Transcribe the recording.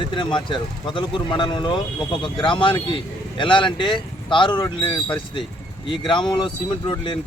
చరిత్రనే మార్చారు. పొదలకూరు మండలంలో ఒక్కొక్క గ్రామానికి వెళ్ళాలంటే తారు రోడ్డు లేని పరిస్థితి. ఈ గ్రామంలో సిమెంట్ రోడ్డు లేని.